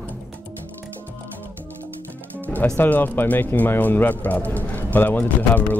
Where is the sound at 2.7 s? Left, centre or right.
Left.